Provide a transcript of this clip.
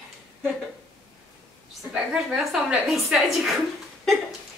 Je sais pas à quoi je me ressemble avec ça du coup.